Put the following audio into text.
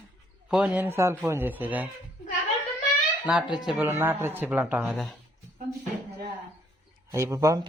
Phone ఎన్నిసార్లు phone చేసేదా? Not reachable, not reachable అంటాం అదే. ఇప్పుడు పంపి.